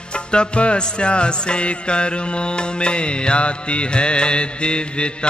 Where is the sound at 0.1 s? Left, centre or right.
Left.